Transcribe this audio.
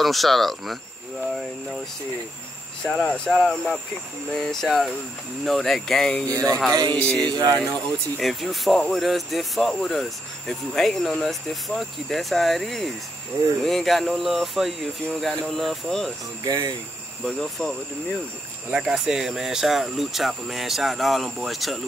Them shout outs, man. You already know shit. Shout out to my people, man. Shout out, you know that gang, you know how it is, shit, you already know OT. If you fuck with us, then fuck with us. If you hating on us, then fuck you. That's how it is. Word. We ain't got no love for you if you ain't got no love for us. On gang. But go fuck with the music. But like I said, man, shout out to Luke Chopper, man. Shout out to all them boys, Chuck.